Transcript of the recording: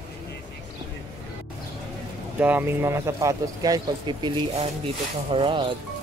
Daming mga sapatos guys, pagpipilian dito sa Harrods.